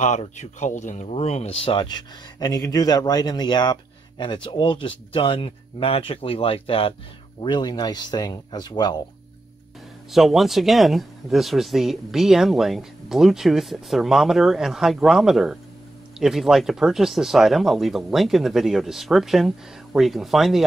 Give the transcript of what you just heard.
Hot or too cold in the room as such. And you can do that right in the app, and it's all just done magically like that. Really nice thing as well. So once again, this was the BNLink Bluetooth Thermometer and Hygrometer. If you'd like to purchase this item, I'll leave a link in the video description where you can find the